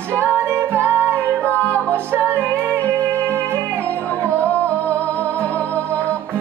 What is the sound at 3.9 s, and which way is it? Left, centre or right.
Music, centre.